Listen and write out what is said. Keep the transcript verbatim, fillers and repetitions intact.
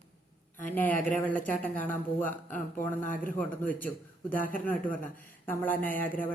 Niagara വെള്ളച്ചാട്ടം കാണാൻ പോവുക, പോകണമെന്ന് ആഗ്രഹമുണ്ടെന്ന് വെച്ചു. ഉദാഹരണമായിട്ട് പറഞ്ഞാൽ നമ്മൾ ആ നയാഗ്ര.